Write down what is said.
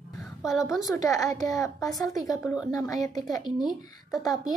Walaupun sudah ada pasal 36 ayat 3 ini, tetapi